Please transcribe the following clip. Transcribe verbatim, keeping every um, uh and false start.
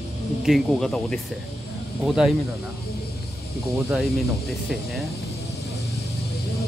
現行型オデッセイ。ごだいめだな。ごだいめのオデッセイね。